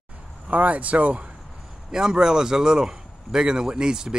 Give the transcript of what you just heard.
All right, so the umbrella is a little bigger than what needs to be.